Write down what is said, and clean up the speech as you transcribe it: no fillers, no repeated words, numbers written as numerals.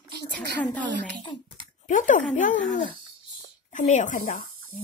他看到了没？不要动，不要动了。他没有看到。